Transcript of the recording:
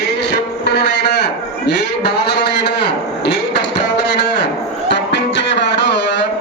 ఏ శక్తులనైనా, ఏ బాధలనైనా, ఏ కష్టాలైనా తప్పించేవాడు.